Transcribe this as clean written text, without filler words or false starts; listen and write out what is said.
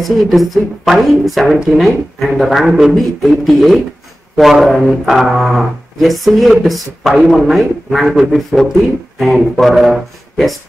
SC it is 579 and the rank will be 88. For SCA it is 519, rank will be 14, and for ST